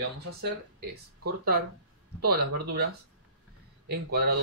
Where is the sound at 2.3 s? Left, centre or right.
Right.